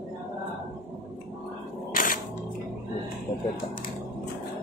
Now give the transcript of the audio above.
Perfecta.